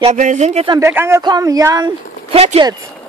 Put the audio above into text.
Ja, wir sind jetzt am Berg angekommen. Jan fährt jetzt.